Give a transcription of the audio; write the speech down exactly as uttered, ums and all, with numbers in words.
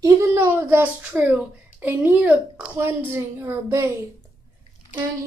Even though that's true, they need a cleansing or a bathe. And